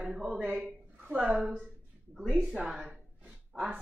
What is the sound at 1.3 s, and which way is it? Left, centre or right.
Speech, centre.